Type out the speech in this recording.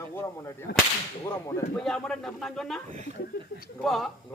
ஊரா பொண்டாட்டியா? ஊரா பொண்டாட்டி. பொய்யா மட்டும் நான் சொன்னா போ.